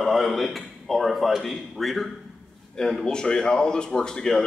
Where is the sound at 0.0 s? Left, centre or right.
Centre.